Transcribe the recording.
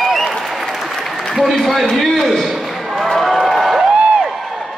45 years.